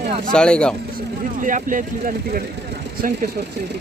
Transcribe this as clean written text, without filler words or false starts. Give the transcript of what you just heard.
साळेगाव. इथली आपल्या इथली झाली तिकडे संकेश्वरची.